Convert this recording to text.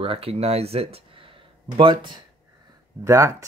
Recognize it. But that